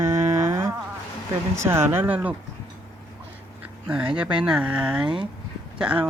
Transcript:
โตเป็นสาวแล้วล่ะลูก ไหนจะไปไหน จะเอา